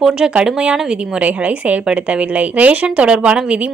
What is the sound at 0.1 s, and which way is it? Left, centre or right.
Speech, centre.